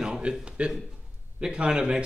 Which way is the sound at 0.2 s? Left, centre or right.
Right.